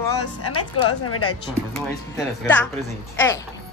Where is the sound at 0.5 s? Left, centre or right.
Left.